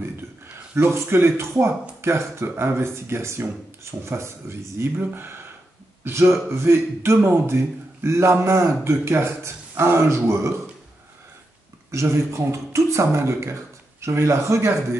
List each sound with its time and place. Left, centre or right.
0.0 s speech: right
11.9 s a man's voice: right